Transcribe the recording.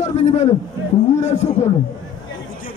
Piny bɛ̈n, ku wïïr ë cukul.